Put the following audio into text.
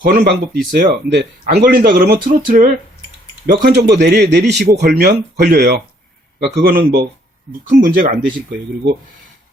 거는 방법도 있어요. 근데 안 걸린다 그러면 트로틀을 몇 칸 정도 내리시고 걸면 걸려요. 그러니까 그거는 뭐 큰 문제가 안 되실 거예요. 그리고